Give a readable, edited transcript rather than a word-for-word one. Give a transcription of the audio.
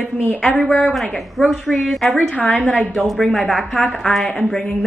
With me everywhere when I get groceries. Every time that I don't bring my backpack, I am bringing